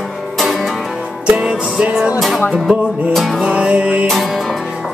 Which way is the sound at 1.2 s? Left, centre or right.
Centre.